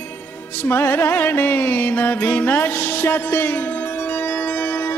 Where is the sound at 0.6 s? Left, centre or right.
Left.